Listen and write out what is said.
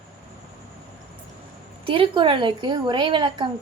திருக்குறளுக்கு உரை விளக்கம்.